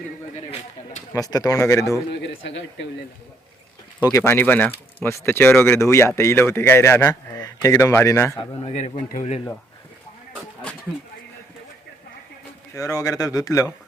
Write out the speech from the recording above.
वगैरे भेटताला. मस्त तोंड वगैरे धुवू. वगैरे सगळं ठेवलेलं. ओके, पाणी पण हा. मस्त चेअर वगैरे धुवूया आता. इलं होते काय रे ना, एकदम भारी ना. साबण वगैरे पण ठेवलेलो. चेअर वगैरे तर धुतलं.